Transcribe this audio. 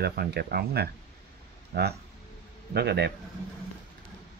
Là phần kẹp ống nè. Đó, rất là đẹp.